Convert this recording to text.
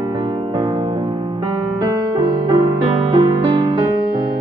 (no speech)